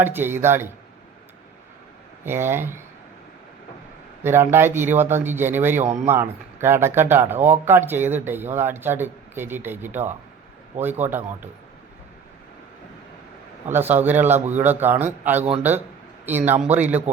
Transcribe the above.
ചെയ്താളി. ഇത് 2025 ജനുവരി 1 കിടക്കട്ടാണ്. ഓക്കാട് ചെയ്തിട്ടേക്ക് അത് അടിച്ചാട്ട് കയറ്റിയിട്ടേക്ക് കേട്ടോ. പോയിക്കോട്ടെ അങ്ങോട്ട്. നല്ല സൗകര്യമുള്ള വീടൊക്കെയാണ്. അതുകൊണ്ട് ഈ നമ്പറിൽ.